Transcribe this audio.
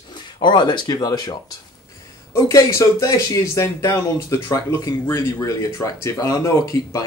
Alright, let's give that a shot. Okay, so there she is then, down onto the track, looking really, really attractive. And I know I keep banging